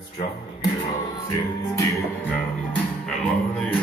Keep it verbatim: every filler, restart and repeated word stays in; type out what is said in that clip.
Strong, you know, since you come, and what are you?